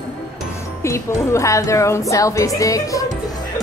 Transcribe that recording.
People who have their own selfie stick.